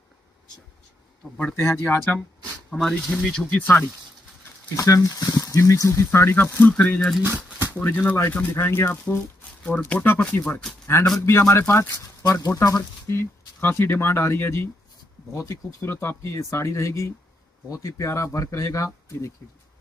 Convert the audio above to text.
तो बढ़ते हैं जी आज हम हमारी जिम्मी चू की साड़ी। इस टाइम जिम्मी चू की साड़ी का फुल क्रेज है जी। ओरिजिनल आइटम दिखाएंगे आपको। और गोटापत्ती work, hand work भी हमारे पास, पर गोटा वर्क की खासी डिमांड आ रही है जी। बहुत ही खूबसूरत आपकी ये साड़ी रहेगी, बहुत ही प्यारा वर्क रहेगा। ये देखिए।